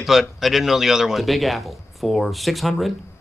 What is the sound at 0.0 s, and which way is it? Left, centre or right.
A man's voice, centre.